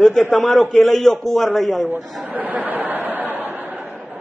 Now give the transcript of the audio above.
કે તમારો કેલૈયો કુંવર લઈ આવ્યો.